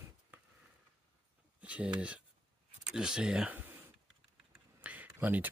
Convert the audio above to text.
which is just here. If I need to